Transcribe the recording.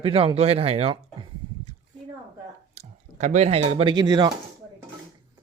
พี่น้องตัวเฮ็ดให้เนาะ พี่น้องก็ คันบ่เฮ็ดให้ก็บ่ได้กินสิเนาะ บ่ได้กิน